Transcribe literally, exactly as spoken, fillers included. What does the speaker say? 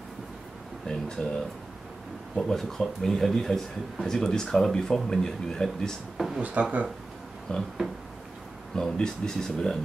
And uh, what was it called? When you had it, has, has it got this color before? When you, you had this? It was darker. Huh? No, this, this is a very